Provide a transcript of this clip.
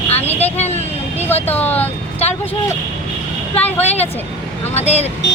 আমি দেখেন বিগত 4 বছর প্রায় হয়ে গেছে আমাদের।